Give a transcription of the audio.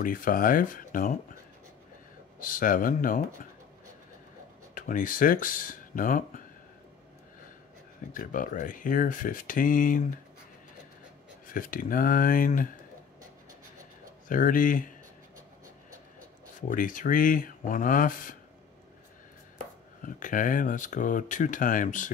45, no. 7, no. 26, no. I think they're about right here. 15, 59, 30, 43, one off. Okay, let's go two times.